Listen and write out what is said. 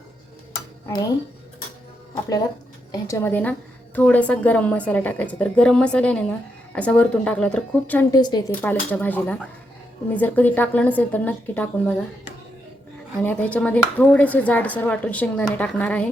आणि आपल्याला ह्याच्यामध्ये ना थोडासा गरम मसाला टाकायचा. तर गरम मसाल्याने ना असा वरतून टाकला तर खूप छान टेस्ट येते पालकच्या भाजीला. तुम्ही जर कधी टाकलं नसेल तर नक्की टाकून बघा. आणि आता ह्याच्यामध्ये थोडेसे जाडसर वाटून शेंगदाणे टाकणार आहे.